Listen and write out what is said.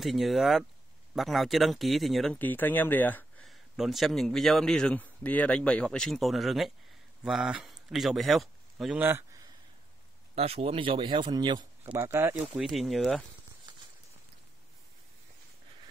Thì nhớ bác nào chưa đăng ký thì nhớ đăng ký kênh em để đón xem những video em đi rừng, đi đánh bẫy hoặc đi sinh tồn ở rừng ấy và đi dò bẫy heo. Nói chung đa số em đi dò bẫy heo phần nhiều. Các bác yêu quý thì nhớ.